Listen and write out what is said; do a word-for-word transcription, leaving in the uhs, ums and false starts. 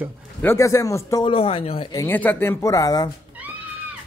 Lo que hacemos todos los años en esta temporada.